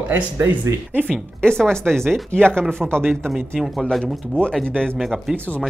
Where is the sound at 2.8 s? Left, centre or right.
Centre.